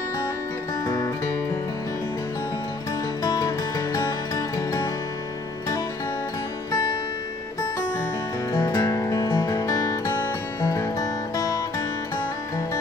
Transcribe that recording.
(no speech)